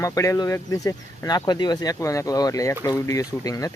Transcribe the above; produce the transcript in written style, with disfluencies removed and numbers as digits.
પડેલો વ્યક્તિ છે અને આખો દિવસ એકલો ને એકલો, એટલે એકલો વિડીયો શૂટિંગ નથી.